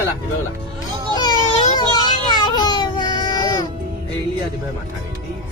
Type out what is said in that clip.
လာဒီဘက်လာအိမ်လေးကဒီဘက်မှာထားပြီ။